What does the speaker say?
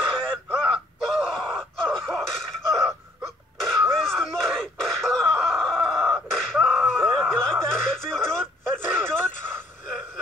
Man. Where's the money? Yeah, you like that? That feel good? That feel good?